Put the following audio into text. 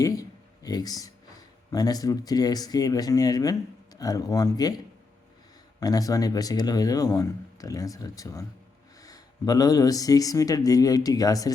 X minus root three এক্সকে এই পাশে নিয়ে আসবেন, আর ওয়ানকে মাইনাস ওয়ান এই পাশে গেলে হয়ে যাবে ওয়ান। তাহলে অ্যান্সার হচ্ছে ওয়ান। বলা হলো 6 মিটার দীর্ঘ একটি গাছের।